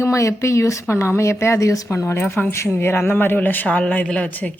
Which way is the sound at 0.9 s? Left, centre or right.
Left.